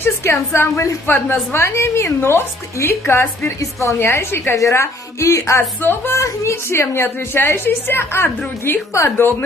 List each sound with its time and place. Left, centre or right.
0.0 s a woman's voice: left
5.6 s speech: left
6.1 s a woman's voice: left